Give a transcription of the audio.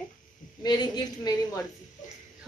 मेरी गिफ्ट मेरी मर्जी।